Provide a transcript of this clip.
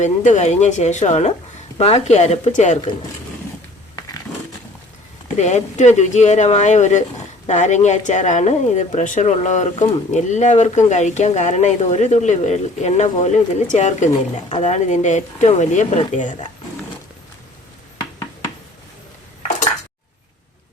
വെന്ത് കഴിഞ്ഞ ശേഷമാണ് ബാക്കി അരപ്പ് ചേർക്കുന്നത്. ഇത് ഏറ്റവും രുചികരമായ ഒരു നാരങ്ങ അച്ചാറാണ്. ഇത് പ്രഷറുള്ളവർക്കും എല്ലാവർക്കും കഴിക്കാം. കാരണം ഇത് ഒരു തുള്ളി എണ്ണ പോലും ഇതിൽ ചേർക്കുന്നില്ല. അതാണ് ഇതിന്റെ ഏറ്റവും വലിയ പ്രത്യേകത.